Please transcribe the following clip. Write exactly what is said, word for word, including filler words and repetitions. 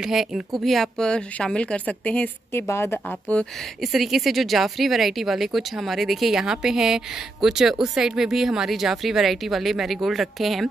हैं, इनको भी आप शामिल कर सकते हैं। इसके बाद आप इस तरीके से जो जाफरी वैरायटी वाले कुछ हमारे देखिए यहाँ पे हैं, कुछ उस साइड में भी हमारी जाफरी वैरायटी वाले मैरीगोल्ड रखे हैं।